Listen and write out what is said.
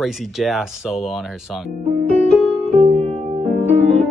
Crazy jazz solo on her song.